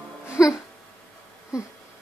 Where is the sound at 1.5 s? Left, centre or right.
Centre.